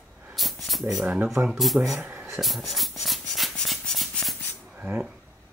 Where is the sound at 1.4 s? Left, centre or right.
Centre.